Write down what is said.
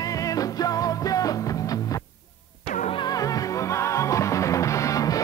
Georgia.